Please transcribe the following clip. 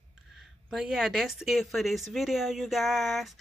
But yeah, that's it for this video, you guys.